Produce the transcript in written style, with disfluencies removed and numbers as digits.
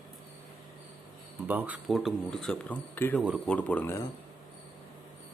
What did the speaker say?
Box போட்டு முடிச்ச அப்புறம் கீழே ஒரு கோடு போடுங்க.